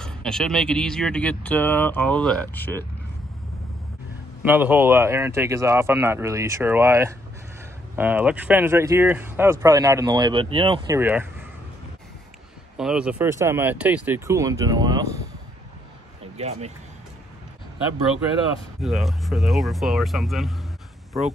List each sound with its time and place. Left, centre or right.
0.0 s speech: centre
4.4 s speech: centre
12.7 s speech: centre
16.3 s speech: centre
18.8 s speech: centre